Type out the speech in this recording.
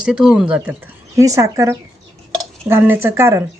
होऊन जातात. ही साखर घालण्याचं कारण.